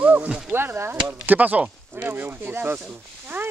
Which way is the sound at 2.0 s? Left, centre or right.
Right.